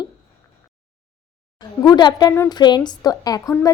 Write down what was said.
Good afternoon friends. তো এখন।